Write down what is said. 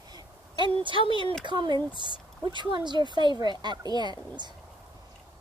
And tell me in the comments which one's your favorite at the end.